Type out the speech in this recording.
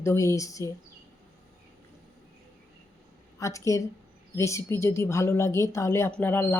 হয়ে এসছে। আজকের রেসিপি যদি ভালো লাগে তাহলে আপনারা।